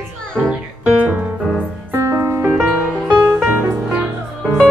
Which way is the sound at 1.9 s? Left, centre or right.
Right.